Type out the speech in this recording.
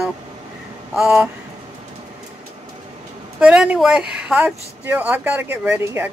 But anyway, I've got to get ready. I